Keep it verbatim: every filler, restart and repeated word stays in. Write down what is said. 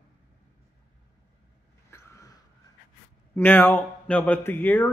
Now, now, but the area.